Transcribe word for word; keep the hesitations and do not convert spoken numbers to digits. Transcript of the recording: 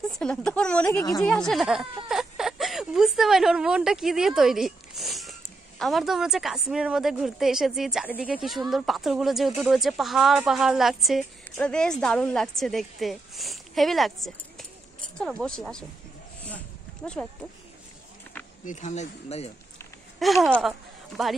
না, তোমার মনে কি কিছুই আসে না? বুঝতে পারি ওর মনটা কি দিয়ে তৈরি। আমার তো মনে হচ্ছে কাশ্মীরের মধ্যে ঘুরতে এসেছি, চারিদিকে কি সুন্দর পাথরগুলো যেহেতু রয়েছে, পাহাড় পাহাড় লাগছে, বেশ দারুণ লাগছে দেখতে, হেভি লাগছে। চলো বসি, আসো বসো একটু। বাড়ি।